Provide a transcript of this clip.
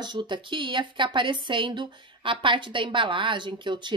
Juta aqui, ia ficar aparecendo a parte da embalagem que eu tirei.